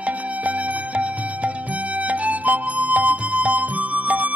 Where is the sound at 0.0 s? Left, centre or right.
Right.